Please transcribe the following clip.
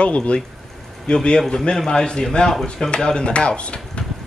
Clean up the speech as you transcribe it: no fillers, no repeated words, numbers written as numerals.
You'll be able to minimize the amount which comes out in the house.